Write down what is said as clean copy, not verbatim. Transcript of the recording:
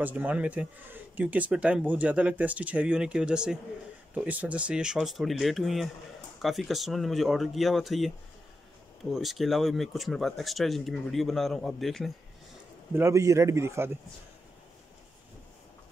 पास demand में थे, क्योंकि इस पर टाइम बहुत ज़्यादा लगता है स्टिच हैवी होने की वजह से, तो इस वजह से ये शॉल्स थोड़ी लेट हुई हैं। काफ़ी कस्टमर ने मुझे ऑर्डर किया हुआ था ये, तो इसके अलावा मैं कुछ मेरे पास एक्स्ट्रा है जिनकी मैं वीडियो बना रहा हूँ, आप देख लें। बिलाल भाई ये रेड भी दिखा दें।